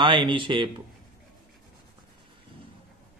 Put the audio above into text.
Any shape.